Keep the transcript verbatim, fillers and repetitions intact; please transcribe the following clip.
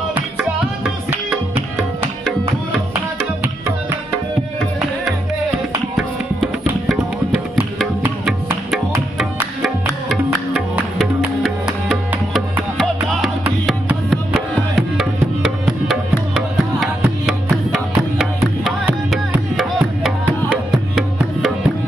चांद सी।